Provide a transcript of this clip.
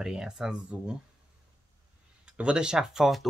Essa azul. Eu vou deixar a foto,